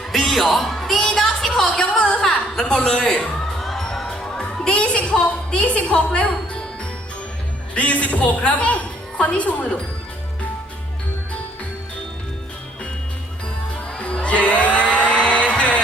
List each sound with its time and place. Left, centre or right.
0.1 s music: centre
2.0 s a sound: centre
2.2 s a woman's voice: centre
3.6 s music: centre
4.4 s a woman's voice: centre
7.8 s a woman's voice: left
14.0 s music: left